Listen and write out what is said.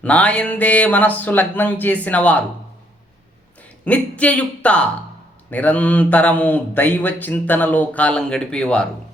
నాయందే మనస్సు లగ్నం చేసిన వారు, నిత్యయుక్త నిరంతరము దైవ చింతనలో కాలం గడిపేవారు.